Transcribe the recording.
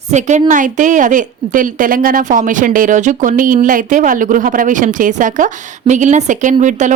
Second అయితే అదే Telangana formation day రోజు కొన్ని ఇండ్లు అయితే వాళ్ళు గృహప్రవేశం చేశాక మిగిలిన సెకండ్ విడతలో.